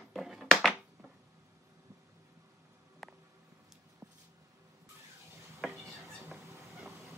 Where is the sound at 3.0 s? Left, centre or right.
Centre.